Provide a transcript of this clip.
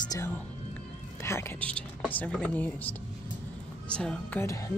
Still packaged. It's never been used. So good.